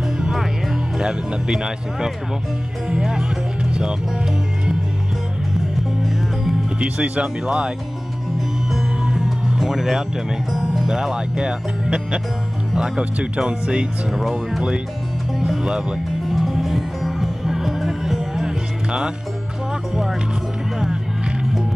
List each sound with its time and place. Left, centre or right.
0.3 s music: centre
1.0 s speech: centre
6.8 s speech: right
8.7 s music: centre
9.6 s speech: centre
14.1 s speech: centre
15.3 s music: centre
20.8 s music: centre